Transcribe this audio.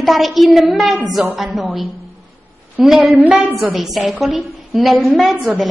Abitare in mezzo a noi, nel mezzo dei secoli, nel mezzo delle